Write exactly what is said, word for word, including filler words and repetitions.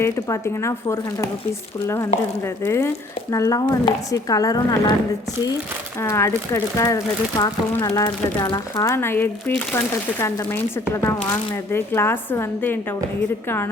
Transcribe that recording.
Rate பார்த்தீங்கன்னா four hundred ருபீஸ்க்குள்ளே வந்துருந்தது. நல்லாவும் இருந்துச்சு, கலரும் நல்லா இருந்துச்சு, அடுக்கடுக்காக இருந்தது, பார்க்கவும் நல்லா இருந்தது அழகாக. நான் எக் பீட் பண்ணுறதுக்கு அந்த மைண்ட் செட்டில் தான் வாங்கினது. கிளாஸ் வந்து என்கிட்ட ஒன்று இருக்குது. ஆனால்.